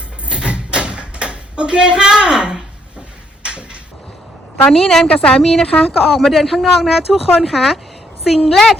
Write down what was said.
โอเคค่ะ ตอนนี้แนนกับสามีนะคะ ก็ออกมาเดินข้างนอกนะทุกคนค่ะ สิ่งแรก